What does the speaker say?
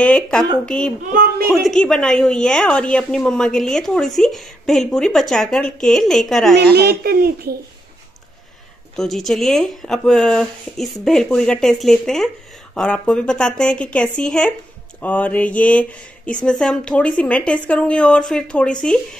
ये काकू की खुद की बनाई हुई है और ये अपनी मम्मा के लिए थोड़ी सी भेलपूरी बचा कर के लेकर आया है। इतनी थी। तो जी चलिए अब इस भेलपूरी का टेस्ट लेते हैं और आपको भी बताते हैं कि कैसी है। और ये इसमें से हम थोड़ी सी मैं टेस्ट करूंगी और फिर थोड़ी सी।